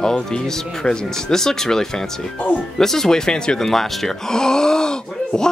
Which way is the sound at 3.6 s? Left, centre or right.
Centre.